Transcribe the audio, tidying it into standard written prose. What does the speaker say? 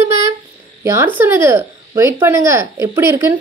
Ma'am. யார் சொன்னது? Wait பண்ணுங்க, எப்படி இருக்குன்னு.